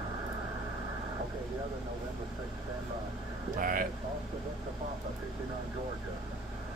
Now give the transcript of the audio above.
Okay, the other November 6, stand by. All right. Oscar Victor Papa, 59 Georgia.